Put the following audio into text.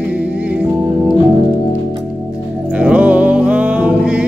Oh, how he.